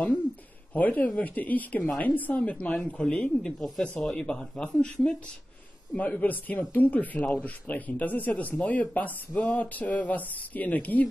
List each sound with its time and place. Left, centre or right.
0.7 s speech: left
3.5 s speech: centre
4.2 s speech: centre
5.9 s speech: left